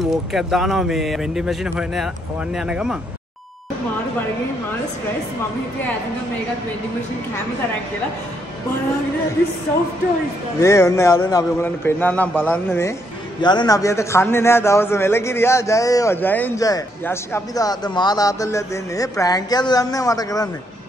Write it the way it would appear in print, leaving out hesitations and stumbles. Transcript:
Walk එකක් දානවා මේ වෙන්ඩින් මැෂින් හොයන්න යන ගමන්. මාර බඩගිනි, මාර ස්ට්‍රෙස්. මම හිතුවේ ඈතින් මේකත් වෙන්ඩින් මැෂින් කෑම තරක් කියලා. බලාගෙන යද්දි සොෆ්ට් ටොයිස්. මේ ඔන්න යාළුවනේ අපි ඔයගොල්ලන්ට පෙන්නන්නම් බලන්න මේ. යාළුවනේ අපි අද කන්නේ නෑ දවස මෙලකිරියා ජය වේවා ජයෙන් ජය. යෂ් අපි අද මාර ආතල්ලයක් දෙන්නේ. මේ ප්‍රැන්ක් එකද දන්නේ නෑ මට කරන්නේ.